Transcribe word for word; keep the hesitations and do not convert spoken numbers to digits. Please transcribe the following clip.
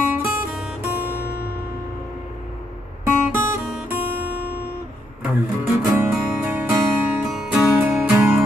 (no speech)